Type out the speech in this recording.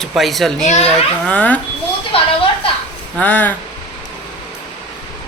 పైసలు నీవు. మూతి వలగొడతా. ఆ.